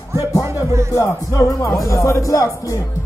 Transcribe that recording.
Step on them with the clocks, no remarks. That's why the clocks clean.